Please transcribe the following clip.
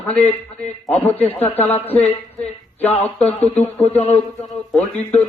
অপচেষ্টা চালাচ্ছে, যা অত্যন্ত দুঃখজনক ও নিন্দনীয়।